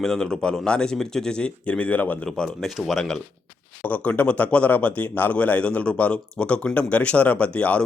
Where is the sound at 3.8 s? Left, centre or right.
Left.